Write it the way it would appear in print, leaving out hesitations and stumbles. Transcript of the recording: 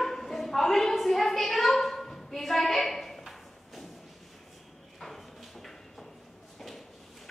How many books we have taken out? Please write it.